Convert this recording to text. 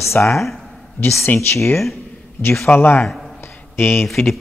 Pensar, de sentir, de falar. Em